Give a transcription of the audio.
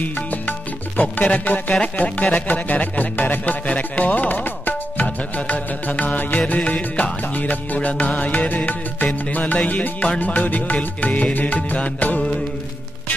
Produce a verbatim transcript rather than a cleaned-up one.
കൊക്കര കൊക്കര കൊക്കര കൊക്കര കൊക്കര കൊക്കരക്കോ. കഥ കഥ കഥ നായര് കാഞ്ഞിരപ്പുഴ നായര് തെന്മലയിൽ പണ്ടൊരിക്കൽ തേനെടുക്കാൻ പോയി.